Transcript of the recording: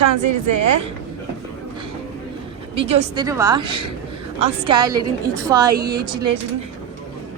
Şanzelize'ye bir gösteri var. Askerlerin, itfaiyecilerin.